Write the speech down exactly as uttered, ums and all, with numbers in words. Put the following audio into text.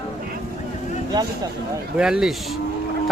বিয়াল্লিশ।